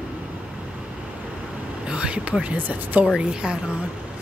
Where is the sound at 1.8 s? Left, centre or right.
Right.